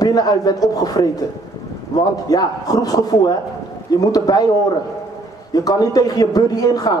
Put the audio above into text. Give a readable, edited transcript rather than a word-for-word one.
Binnenuit werd opgevreten. Want ja, groepsgevoel hè, je moet erbij horen. Je kan niet tegen je buddy ingaan.